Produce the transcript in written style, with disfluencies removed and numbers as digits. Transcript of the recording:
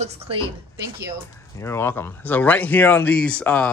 Looks clean. Thank you. You're welcome. So right here on these